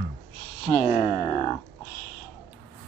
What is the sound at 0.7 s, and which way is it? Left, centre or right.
Speech, centre.